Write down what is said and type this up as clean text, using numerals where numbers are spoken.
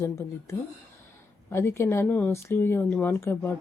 ಬಂದಿತ್ತು. ಅದಕ್ಕೆ ನಾನು ಸ್ಲೀವಿಗೆ ಒಂದು ಮಾವಿನಕಾಯಿ ಬಾರ್ಡ್ರ್.